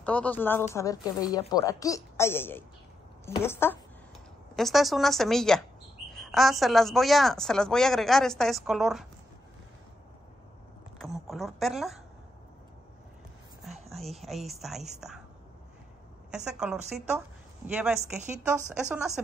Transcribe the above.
Todos lados a ver qué veía por aquí. Ay, ay, ay. ¿Y esta? Esta es una semilla. Ah, se las voy a agregar. Esta es color, como color perla. Ahí está, ahí está. Ese colorcito lleva esquejitos. Es una semilla.